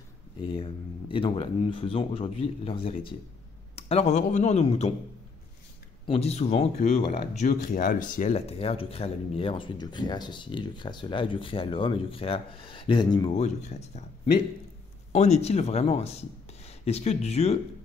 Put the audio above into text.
Et donc voilà, nous nous faisons aujourd'hui leurs héritiers. Alors revenons à nos moutons. On dit souvent que voilà, Dieu créa le ciel, la terre, Dieu créa la lumière, ensuite Dieu créa ceci, Dieu créa cela, et Dieu créa l'homme, et Dieu créa les animaux, et Dieu créa, etc. Mais en est-il vraiment ainsi? Est-ce que Dieu